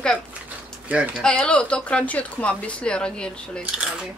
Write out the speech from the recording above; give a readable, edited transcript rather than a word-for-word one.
כן. כן, כן. היה לו אותו קראנצ'יות כמו הביסלי הרגיל של הישראלי.